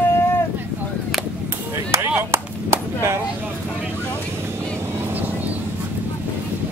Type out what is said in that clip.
There you go. Battle.